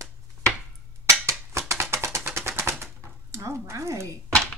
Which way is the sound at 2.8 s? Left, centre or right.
Right.